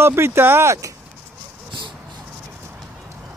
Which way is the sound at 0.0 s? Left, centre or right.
Right.